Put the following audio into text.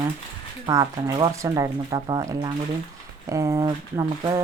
പാത്രങ്ങൾ കുറച്ചുണ്ടായിരുന്നു കേട്ടോ. അപ്പോൾ എല്ലാം കൂടി നമുക്ക്.